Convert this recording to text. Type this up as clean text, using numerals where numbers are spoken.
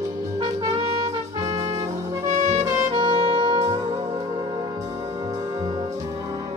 (no speech)